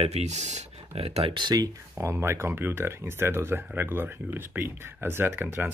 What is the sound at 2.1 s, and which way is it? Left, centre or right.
Speech, right.